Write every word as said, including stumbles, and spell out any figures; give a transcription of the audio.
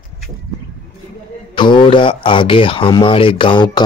थोड़ा आगे हमारे गांव का।